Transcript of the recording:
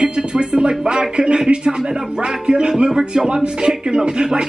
Get you twisted like vodka. Each time that I rock ya, lyrics, yo, I'm just kicking them like.